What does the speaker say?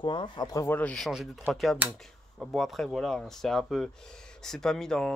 Quoi. Après voilà, j'ai changé de trois câbles, donc bon après voilà, hein, c'est un peu, c'est pas mis dans.